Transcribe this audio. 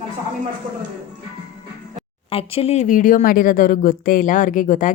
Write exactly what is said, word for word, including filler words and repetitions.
ನಮ್ಮ ಸ್ವಾಮಿ ಮಾಡಿಸ್ಕೊಟ್ರು. Actually video ಮಾಡಿರೋದು ಅವ್ರಿಗೆ ಗೊತ್ತೇ ಇಲ್ಲ, ಅವ್ರಿಗೆ ಗೊತ್ತಾಗ.